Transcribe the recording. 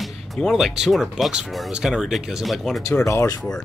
He wanted like $200 for it. It was kind of ridiculous. He like wanted $200 for it.